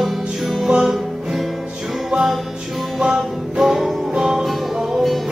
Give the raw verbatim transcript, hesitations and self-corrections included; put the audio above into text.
ชูวับ ชูวับชูวับโวโวโว。